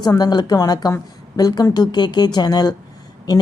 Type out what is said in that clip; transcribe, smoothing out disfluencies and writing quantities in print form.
சொந்தங்களுக்கு வணக்கம். Welcome to KK channel.